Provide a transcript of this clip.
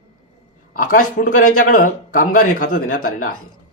आकाश फुंडकर यांच्याकडं कामगार हे खातं देण्यात आलेलं आहे.